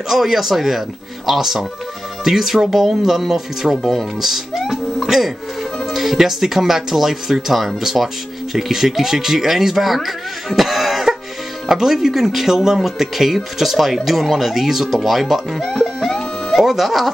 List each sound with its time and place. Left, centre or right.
0.1 s speech: centre
15.0 s music: centre
16.5 s speech: centre